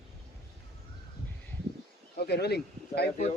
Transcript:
Okay, rolling. 5 4.